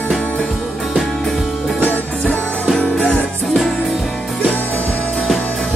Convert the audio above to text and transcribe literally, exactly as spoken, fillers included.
But don't let me go.